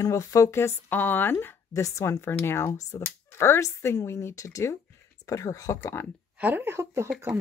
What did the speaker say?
And we'll focus on this one for now. So the first thing we need to do is put her hook on. How did I hook the hook on?